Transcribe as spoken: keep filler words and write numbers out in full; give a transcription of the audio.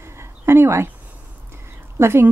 Anyway, living